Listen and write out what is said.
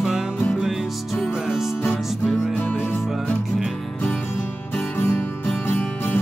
Find a place to rest my spirit if I can.